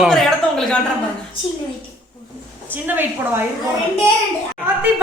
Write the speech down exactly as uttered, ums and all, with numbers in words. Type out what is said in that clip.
இடத்த உங்களுக்கு காட்டுறேன் பாருங்க. சின்ன வெயிட். சின்ன வெயிட் போடவா? இருக்கும். ரெண்டே ரெண்டு. ஆத்தி.